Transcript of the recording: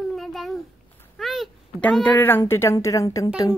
Dun dun dun dun dun dun dun.